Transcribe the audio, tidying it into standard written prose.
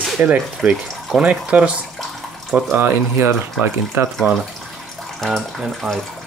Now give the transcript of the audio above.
Electric connectors what are in here, like in that one, and when I